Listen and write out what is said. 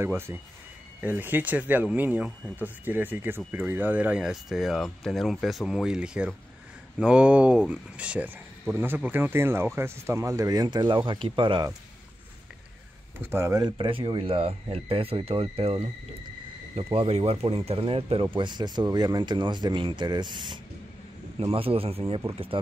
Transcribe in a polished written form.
Algo así. El hitch es de aluminio, entonces quiere decir que su prioridad era tener un peso muy ligero. No, shit, no sé por qué no tienen la hoja, eso está mal. Deberían tener la hoja aquí para ver el precio y el peso y todo el pedo, ¿no? Lo puedo averiguar por internet, pero pues esto obviamente no es de mi interés. Nomás los enseñé porque está